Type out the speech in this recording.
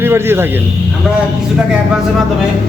Delivery দিয়ে থাকেন? আমরা কিছু টাকা অ্যাডভান্সের মাধ্যমে।